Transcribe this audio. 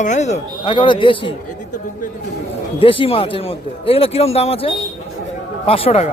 তো একেবারে দেশি দেশি মাছের মধ্যে। এগুলো কিরম দাম আছে? 500 টাকা।